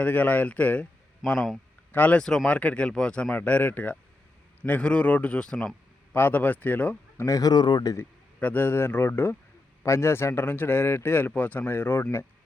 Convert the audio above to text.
మీదకి ఇలా వెళ్తే మనం కాళేశ్వరం మార్కెట్కి వెళ్ళిపోవచ్చు అన్నమాట డైరెక్ట్గా. నెహ్రూ రోడ్డు చూస్తున్నాం, పాత బస్తీలో నెహ్రూ రోడ్డు ఇది, పెద్దదైన రోడ్డు. పంజాబ్ సెంటర్ నుంచి డైరెక్ట్గా వెళ్ళిపోవచ్చు అన్నమాట ఈ రోడ్డుని.